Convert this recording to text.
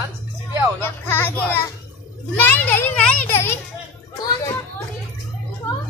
सीधे आओ ना। खा गया। मैं नहीं डरी, मैं नहीं डरी। कौन?